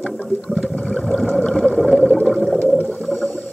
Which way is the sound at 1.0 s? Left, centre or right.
Centre.